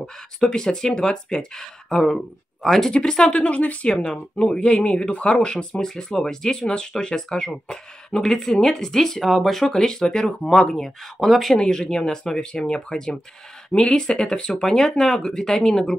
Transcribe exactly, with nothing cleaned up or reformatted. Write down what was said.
сто пятьдесят семь двадцать пять. Антидепрессанты нужны всем нам. Ну, я имею в виду в хорошем смысле слова. Здесь у нас что сейчас скажу? Ну, глицин нет. Здесь а, большое количество, во-первых, магния. Он вообще на ежедневной основе всем необходим. Мелисса, это все понятно. Витамины группы.